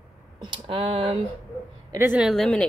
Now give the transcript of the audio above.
It doesn't eliminate.